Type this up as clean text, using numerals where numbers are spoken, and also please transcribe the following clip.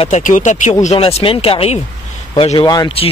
Attaquer au tapis rouge dans la semaine qui arrive. Ouais, je vais voir un petit